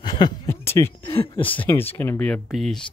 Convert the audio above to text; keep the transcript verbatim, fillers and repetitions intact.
Dude, this thing is gonna be a beast.